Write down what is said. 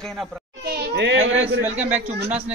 Welcome back to Munna's.